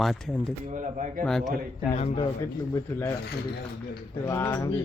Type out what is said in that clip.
માથે અંદર માથે. અને આમ તો કેટલું બધું લાવ્યા તો આ.